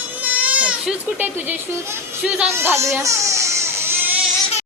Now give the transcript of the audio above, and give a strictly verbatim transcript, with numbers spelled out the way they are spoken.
Shoes कुठे आहे तुझे? शूज, शूज आण, घालूया.